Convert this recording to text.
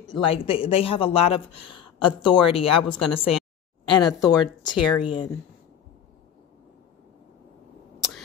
Like they have a lot of authority. I was going to say an authoritarian.